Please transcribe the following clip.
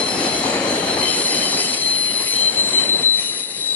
(no speech)